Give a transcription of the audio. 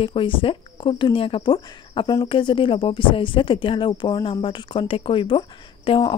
কৰিছে। খুব ধুনীয়া কাপোৰ। আপোনালোকে যদি ল'ব বিচাৰিছে, তেতিয়াহ'লে ওপৰৰ নাম্বাৰটোত কণ্টেক্ট কৰিব। তেওঁ।